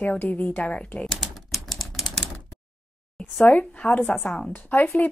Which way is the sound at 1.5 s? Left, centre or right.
Centre.